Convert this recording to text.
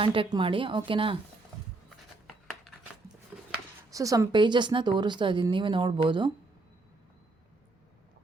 Contact ಮಾಡಿ, ಓಕೆನಾ? So some ಪೇಜಸ್ನ ತೋರಿಸ್ತಾ ಇದ್ದೀನಿ, ನೀವೇ ನೋಡ್ಬೋದು.